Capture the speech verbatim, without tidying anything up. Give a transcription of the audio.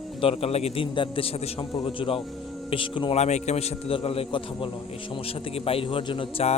দরকার লাগে দিনদারদের সাথে সম্পর্ক জোড়াও, বেশ কোনো ওলামা ইকরামের সাথে দরকার লাগে কথা বলো। এই সমস্যা থেকে বাইর হওয়ার জন্য যা।